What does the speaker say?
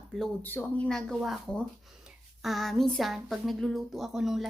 Upload. So, ang ginagawa ko, minsan, pag nagluluto ako nung